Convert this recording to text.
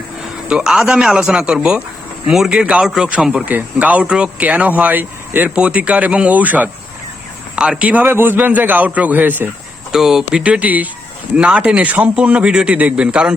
তো আজ আমি আলোচনা করব মুরগির গাউট রোগ সম্পর্কে। গাউট রোগ কেন হয়, এর প্রতিকার এবং ঔষধ, আর কিভাবে বুঝবেন যে গাউট রোগ হয়েছে। তো ভিডিওটি না টেনে সম্পূর্ণ ভিডিওটি দেখবেন, কারণ